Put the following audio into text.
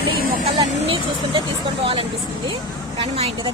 ఈ మొక్కలన్నీ చూస్తుంటే తీసుకొని పోవాలనిపిస్తుంది, కానీ మా ఇంటి దగ్గర.